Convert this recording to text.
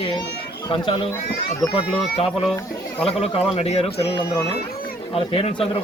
కంచాలు, దుప్పట్లు, చేపలు, పలకలు కావాలని అడిగారు పిల్లలందరూ. వాళ్ళ పేరెంట్స్ అందరూ.